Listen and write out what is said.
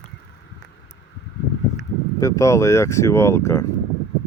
Питали, як сівалка.